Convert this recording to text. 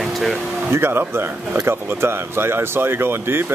To it. You got up there a couple of times. I saw you going deep.